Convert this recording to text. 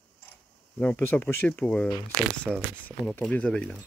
Là, on peut s'approcher pour... on entend bien les abeilles là.